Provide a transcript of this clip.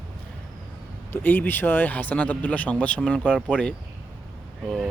তো এই বিষয়ে হাসানাত আবদুল্লাহ সংবাদ সম্মেলন করার পরে।